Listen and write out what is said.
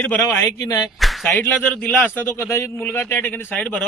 भराव आहे की नाही. साईडला जर दिला असता तो कदाचित मुलगा त्या ठिकाणी साईड भराव.